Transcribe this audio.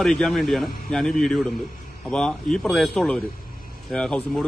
അറിയിക്കാൻ വേണ്ടിയാണ് ഞാൻ ഈ വീഡിയോ ഇടുന്നത്. അപ്പോൾ ഈ പ്രദേശത്തുള്ളവർ ഹൗസിംഗ് ബോർഡ്.